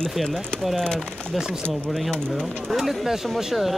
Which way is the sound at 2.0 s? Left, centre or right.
Centre.